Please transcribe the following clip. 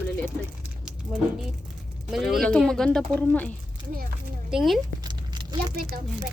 Maliliit eh. Maliliit. Maliliit. Ito maganda porma eh. Tingin? Iya, ito.